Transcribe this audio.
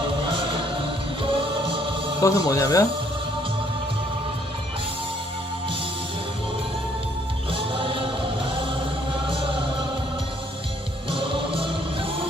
그것은 뭐냐면